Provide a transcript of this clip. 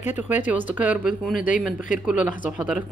اخواتي واصدقائي، يا رب تكونوا دايما بخير كل لحظة وحضراتكم.